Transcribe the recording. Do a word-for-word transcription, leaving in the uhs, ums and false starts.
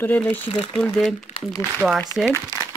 Și destul de gustoase.